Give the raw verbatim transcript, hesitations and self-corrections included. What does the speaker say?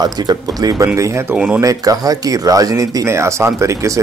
हाथ की कठपुतली बन गई हैं। तो उन्होंने कहा कि राजनीति ने आसान तरीके से।